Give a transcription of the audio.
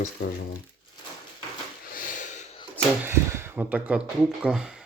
Розкажу вам. Це отака трубка.